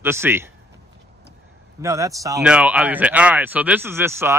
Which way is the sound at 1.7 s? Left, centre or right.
Centre.